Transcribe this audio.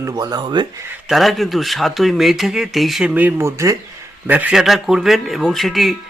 বলা হবে, তারা কিন্তু 7ই মে থেকে 23শে মের মধ্যে ব্যবসাটা করবেন এবং সেটি।